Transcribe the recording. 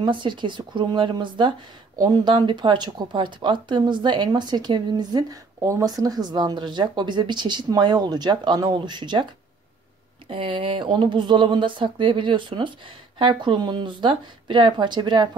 Elma sirkesi kurumlarımızda ondan bir parça kopartıp attığımızda elma sirkemizin olmasını hızlandıracak. O bize bir çeşit maya olacak, ana oluşacak. Onu buzdolabında saklayabiliyorsunuz. Her kurumunuzda birer parça birer